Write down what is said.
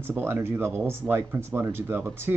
Principal energy levels, like principal energy level 2,